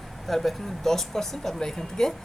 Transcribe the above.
তার বেতনের 10% আমরা এখান থেকে।